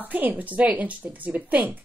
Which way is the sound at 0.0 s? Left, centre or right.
Right.